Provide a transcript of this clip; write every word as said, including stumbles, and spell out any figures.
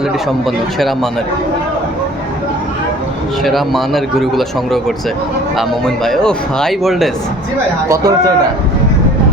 Quality সম্পন্ন, সেরা মানের সেরা মানের গরুগুলো সংগ্রহ করছে আহ, মোমিন ভাই। ও, হাই ভোল্টেজ। কত হচ্ছে এটা?